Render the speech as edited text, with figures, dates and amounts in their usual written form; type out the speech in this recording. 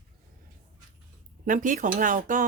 น้ำพริกของเราก็